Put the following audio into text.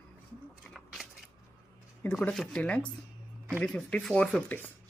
ఇది కూడా 50 ల్యాక్స్. ఇది 50, 450.